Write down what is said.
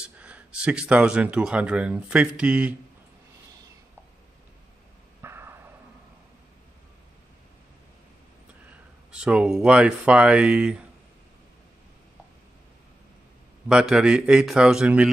6250. So Wi-Fi, battery 8000